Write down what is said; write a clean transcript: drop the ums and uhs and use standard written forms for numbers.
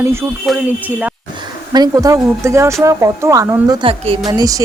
Shoot করে নিচ্ছিলাম। মানে কোথাও ঘুরতে যাওয়ার সময় কত আনন্দ থাকে, মানে।